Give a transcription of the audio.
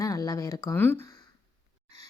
நல்லாவே இருக்கும்.